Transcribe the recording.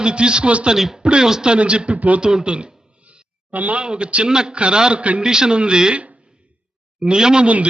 తీసుకువస్తాను, ఇప్పుడే వస్తానని చెప్పి పోతూ ఉంటుంది. అమ్మా, ఒక చిన్న ఖరారు కండిషన్ ఉంది, నియమం ఉంది.